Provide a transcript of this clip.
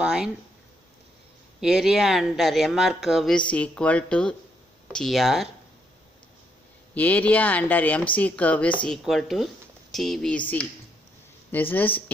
Point. Area under MR curve is equal to TR. Area under MC curve is equal to TVC. This is